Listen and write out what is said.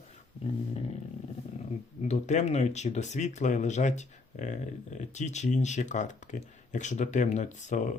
до темної чи до світлої лежать ті чи інші картки. Якщо до темної, то